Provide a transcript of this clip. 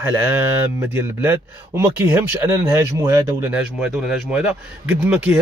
العامة ديال البلاد. وما كيهمش اننا نهاجموا هذا ولا نهاجموا هذا ولا نهاجموا هذا، قد ما كيهم.